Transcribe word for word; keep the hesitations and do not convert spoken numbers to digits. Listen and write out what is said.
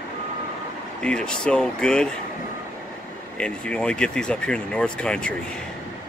These are so good, and you can only get these up here in the North Country.